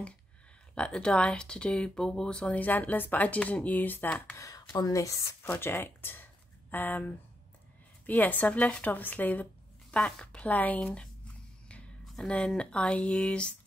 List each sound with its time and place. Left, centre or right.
0.7 s speech: centre
2.6 s speech: left
4.4 s speech: left
5.4 s speech: left
8.1 s speech: left
9.9 s speech: centre
12.3 s speech: centre